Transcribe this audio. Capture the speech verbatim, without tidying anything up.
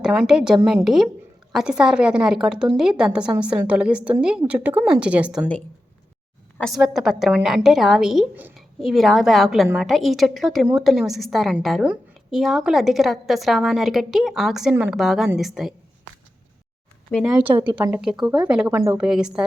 అంటే జమ్మండి. అతిసార వ్యాధిని అరికడుతుంది, దంత సమస్యలను తొలగిస్తుంది, జుట్టుకు మంచి చేస్తుంది. అశ్వత్థ పత్రం అండి, అంటే రావి. ఇవి రావి ఆకులు అనమాట. ఈ చెట్టులో త్రిమూర్తులు నివసిస్తారంటారు. ఈ ఆకులు అధిక రక్తస్రావాన్ని అరికట్టి ఆక్సిజన్ మనకు బాగా అందిస్తాయి. వినాయక చవితి పండుగ ఎక్కువగా వెలగపండు ఉపయోగిస్తారు.